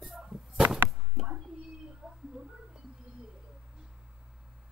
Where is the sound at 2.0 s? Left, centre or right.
Right.